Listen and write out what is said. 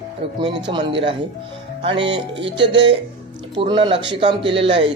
रुक्मिणीचं मंदिर आहे आणि इथे ते पूर्ण नक्षीकाम केलेलं आहे.